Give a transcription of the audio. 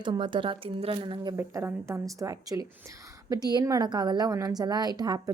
ತುಂಬ ಥರ ತಿಂದರೆ ನನಗೆ ಬೆಟರ್ ಅಂತ ಅನ್ನಿಸ್ತು ಆ್ಯಕ್ಚುಲಿ. ಬಟ್ ಏನು ಮಾಡೋಕ್ಕಾಗಲ್ಲ, ಒಂದೊಂದು ಸಲ it happen.